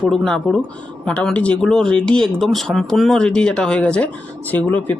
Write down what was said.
পড়ুক না পড়ুক, মোটামুটি যেগুলো রেডি, একদম সম্পূর্ণ রেডি যেটা হয়ে গেছে সেগুলো।